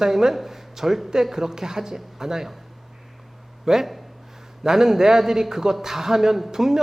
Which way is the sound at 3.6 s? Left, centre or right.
Centre.